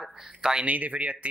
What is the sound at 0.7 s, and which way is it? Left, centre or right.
Speech, right.